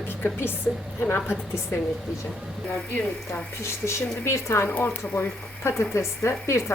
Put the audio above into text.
Dakika pişsin. Hemen patateslerini ekleyeceğim. Bir miktar pişti. Şimdi bir tane orta boy patatesle bir tane